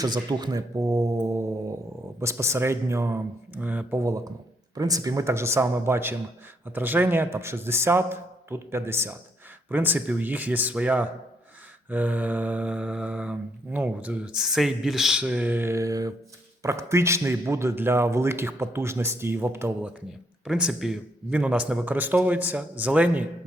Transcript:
Затухне безпосередньо по волокну. В принципі, ми так же само бачимо отраження, там 60, тут 50. В принципі, у їх є своя, ну, цей більш практичний буде для великих потужностей в оптоволокні. В принципі, він у нас не використовується. Зелені.